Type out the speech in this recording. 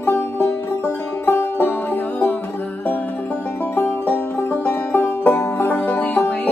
All your life, you were only waiting.